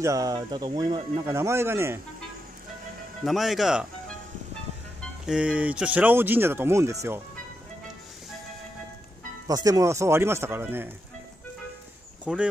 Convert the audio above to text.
社だと思います。なんか名前が、一応白尾神社だと思うんですよ。バス停もそうありましたからね。これ。